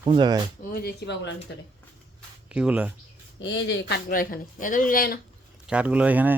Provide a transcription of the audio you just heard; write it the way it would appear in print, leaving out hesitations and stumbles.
কোন জায়গায়? ওই যে কিবাগুলোর ভিতরে। কিগুলা? এই যে কাঠগুলো এখানে, এদের যায় না। কাঠগুলো এখানে।